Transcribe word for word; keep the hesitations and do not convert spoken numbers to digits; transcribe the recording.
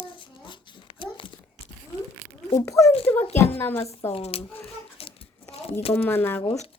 오 퍼센트밖에 안 남았어. 이것만 하고.